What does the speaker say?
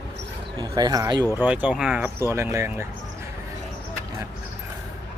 ใครหาอยู่195ครับตัวแรงๆเลย นะฮะ